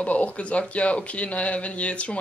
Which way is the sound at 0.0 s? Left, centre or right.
Left.